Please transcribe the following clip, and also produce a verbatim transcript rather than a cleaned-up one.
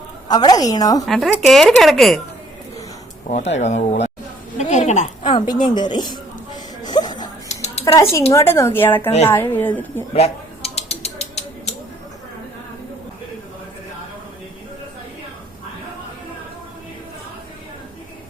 അവിടെ വീണോ? അണ്ട്രെ കേറി കിടക്ക്. ഫോട്ടോയൊക്കെ വന്ന് കൂളെ. ആ, പിന്നെയും കേറി. പ്രാവശ്യം ഇങ്ങോട്ട് നോക്കി അടക്കം താഴെ വീഴാതിരിക്കും. ഇവിടെ.